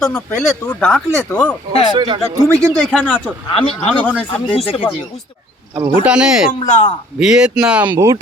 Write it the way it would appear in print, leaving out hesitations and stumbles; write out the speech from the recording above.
পেলে তো ডাকলে তো। তুমি কিন্তু এখানে আছো। আমি ঘন ঘন এসে দেখে যেও। ভুটানে, কমলা, ভিয়েতনাম, ভুটান।